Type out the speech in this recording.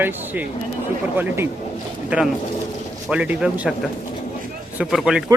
4000 super quality मित्रांनो, quality बघू शकता, सुपर क्वालिटी.